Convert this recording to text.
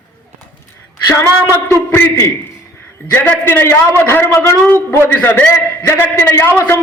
ಕ್ಷಮಾ ಮತ್ತು ಪ್ರೀತಿ ಜಗತ್ತಿನ ಯಾವ ಧರ್ಮಗಳೂ ಬೋಧಿಸದೆ, ಜಗತ್ತಿನ ಯಾವ.